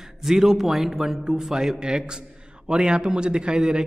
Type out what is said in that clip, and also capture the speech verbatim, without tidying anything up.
zero point one two five x और यहाँ पे मुझे दिखाई दे रहा है।